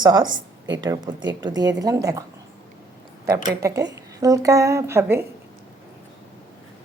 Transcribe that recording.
Sauce এটার উপর দিয়ে একটু দিয়ে দিলাম, দেখো। তারপর এটাকে হালকাভাবে।